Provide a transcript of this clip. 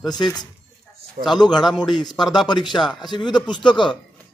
तसेच चालू घडामोडी, स्पर्धा परीक्षा अशी विविध पुस्तकं.